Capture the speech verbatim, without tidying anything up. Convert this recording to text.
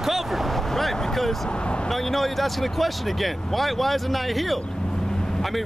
Covered, right? Because now you know you're asking the question again. Why, why is it not healed? I mean,